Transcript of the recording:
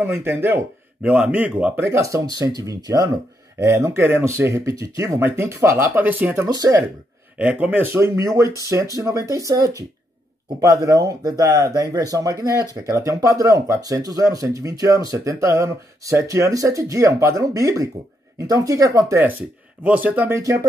Não entendeu? Meu amigo, a pregação de 120 anos, não querendo ser repetitivo, mas tem que falar para ver se entra no cérebro. Começou em 1897, o padrão da inversão magnética, que ela tem um padrão, 400 anos, 120 anos, 70 anos, 7 anos e 7 dias, é um padrão bíblico. Então o que que acontece? Você também tinha